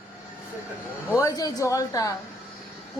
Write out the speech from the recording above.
ওই যে জলটা।